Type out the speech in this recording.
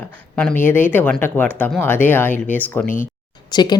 మనం ఏదైతే వంటకు వాడతామో అదే ఆయిల్ వేసుకొని చికెన్.